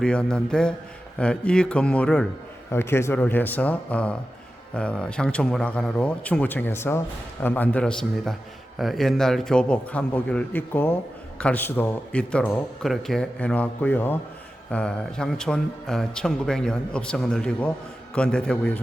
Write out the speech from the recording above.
이었는데 이 건물을 개조를 해서 향촌문화관으로 중구청에서 만들었습니다. 옛날 교복 한복을 입고 갈 수도 있도록 그렇게 해놓았고요. 향촌 1900년 읍성을 늘리고 건대 대구의.